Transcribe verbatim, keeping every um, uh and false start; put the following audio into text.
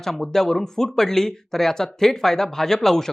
मुद्द्यावरून फूट पडली तर याचा थेट फायदा भाजपला होऊ शकतो.